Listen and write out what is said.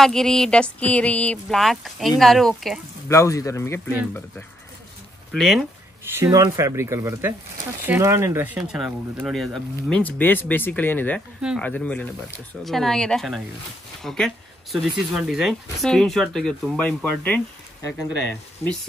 ಆಗಿರಿ, ಡಸ್ಕಿ ಇರಿ, black ಹೆಂಗಾರು okay. Blouse ಈ ಥರ ನಿಮಗೆ ಪ್ಲೇನ್ ಬರುತ್ತೆ. Plane chinon fabric ಅಲ್ಲಿ ಬರುತ್ತೆ. ಶಿನಾನ್ ಅಂಡ್ ರಷ್ಯನ್ ಚೆನ್ನಾಗಿ ಹೋಗುತ್ತೆ ನೋಡಿ. ಅದು means base basically ಏನಿದೆ ಅದ್ರ ಮೇಲೆ ಬರುತ್ತೆ. ಸೊ ಚೆನ್ನಾಗಿದೆ. ಚೆನ್ನಾಗಿರುತ್ತೆ. Okay, so this is one design. Screen shot ತೆಗೆಯೋದು ತುಂಬಾ ಇಂಪಾರ್ಟೆಂಟ್, ಯಾಕಂದ್ರೆ ಮಿಸ್.